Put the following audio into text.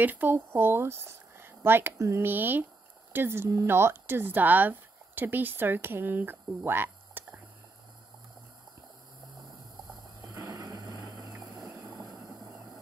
Beautiful horse like me does not deserve to be soaking wet.